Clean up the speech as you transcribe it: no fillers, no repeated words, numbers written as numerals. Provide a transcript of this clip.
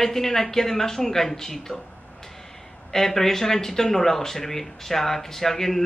Tienen aquí además un ganchito, pero yo ese ganchito no lo hago servir, o sea, que si alguien